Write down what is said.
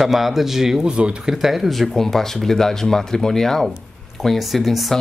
Chamada de os 8 critérios de compatibilidade matrimonial, conhecido em